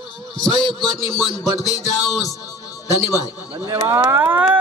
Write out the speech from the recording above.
सहयोग गर्ने मन बढ्दै जाओस्। धन्यवाद। धन्यवाद।